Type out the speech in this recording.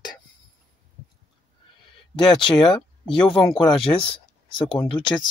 De aceea, eu vă încurajez să conduceți.